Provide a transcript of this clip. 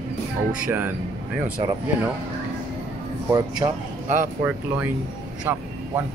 Ocean. Ayun, sarap yun, no? Pork chop. Ah, pork loin chop.